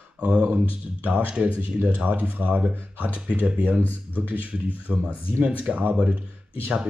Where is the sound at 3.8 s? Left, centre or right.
Left.